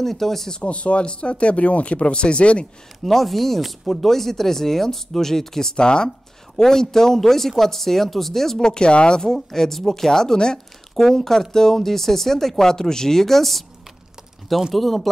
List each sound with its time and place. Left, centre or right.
0.0 s speech: centre
0.7 s speech: left
3.0 s speech: centre
5.8 s speech: left
6.0 s speech: centre
8.6 s speech: left
9.2 s speech: centre
14.7 s speech: centre